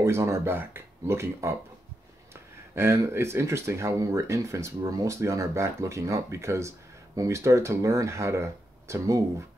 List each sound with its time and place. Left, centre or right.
0.0 s speech: right
2.7 s speech: right